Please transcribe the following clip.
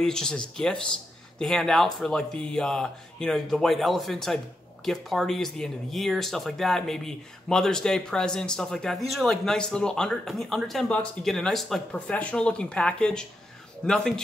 These just as gifts to hand out for like the, you know, the white elephant type gift parties, the end of the year, stuff like that. Maybe Mother's Day present, stuff like that. These are like nice little under 10 bucks. You get a nice like professional looking package. Nothing too